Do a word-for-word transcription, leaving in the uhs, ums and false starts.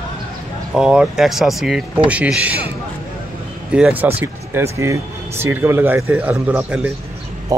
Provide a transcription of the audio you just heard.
और extra seat पोशिश, ये extra seat इसकी सीट कवर लगाए थे अल्हम्दुलिल्लाह पहले।